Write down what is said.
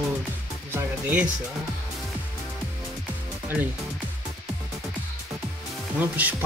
Os HD, sei lá. Olha aí. One Punch.